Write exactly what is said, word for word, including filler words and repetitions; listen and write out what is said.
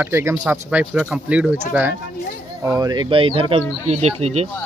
एकदम साफ सफाई पूरा कंप्लीट हो चुका है। और एक बार इधर का व्यू देख लीजिए।